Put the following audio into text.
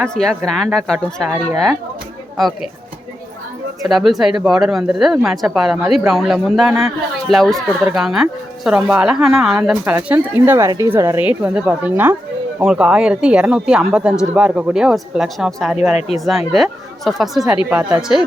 கிளாஸியாக கிராண்டாக காட்டும் சாரியை. Okay, so double side border வந்துடுது. அதுக்கு மேட்சப் ஆகிற மாதிரி ப்ரௌனில் முந்தான ப்ளவுஸ் கொடுத்துருக்காங்க. ஸோ ரொம்ப அழகான ஆனந்தம் கலெக்ஷன்ஸ். இந்த வெரைட்டிஸோட ரேட் வந்து பார்த்திங்கன்னா உங்களுக்கு 1255 ரூபாய் இருக்கக்கூடிய ஒரு collection of saree varieties தான் இது. So first saree பார்த்தாச்சு.